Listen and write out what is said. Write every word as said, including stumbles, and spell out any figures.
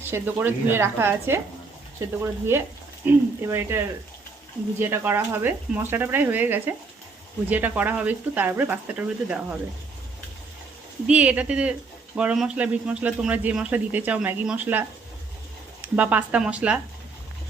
সেদ্ধ করে ধুয়ে রাখা আছে, সেদ্ধ করে ধুয়ে এবার এটা ভুজিয়াটা করা হবে। মশলাটা প্রায় হয়ে গেছে, ভুজিয়াটা করা হবে একটু, তারপরে পাস্তাটার ভিতরে দেওয়া হবে। দিয়ে এটাতে গরম মশলা, মিট মশলা, তোমরা যে মশলা দিতে চাও, ম্যাগি মশলা বা পাস্তা মশলা।